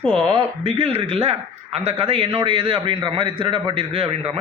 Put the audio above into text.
இப்போது பிகில் இருக்குல்ல, அந்த கதை என்னுடையது அப்படின்ற மாதிரி திருடப்பட்டிருக்கு அப்படின்ற மாதிரி.